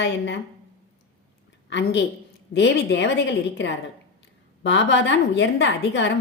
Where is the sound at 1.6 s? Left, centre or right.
Left.